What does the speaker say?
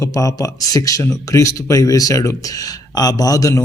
పాప శిక్షను క్రీస్తుపై వేశాడు. ఆ బాధను.